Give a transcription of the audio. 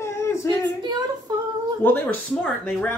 It's beautiful. Well, they were smart and they wrapped